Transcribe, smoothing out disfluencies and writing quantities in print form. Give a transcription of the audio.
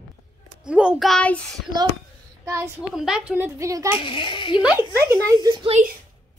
Whoa, guys. Hello, guys. Welcome back to another video, guys. You might recognize this place.